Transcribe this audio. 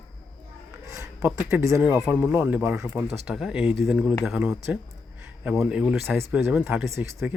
প্রত্যেকটা ডিজাইনের অফার মূল্য অনলি 1250 টাকা। এই ডিজাইনগুলো দেখানো হচ্ছে এবং এগুলোর সাইজ পেয়ে যাবেন 36 থেকে।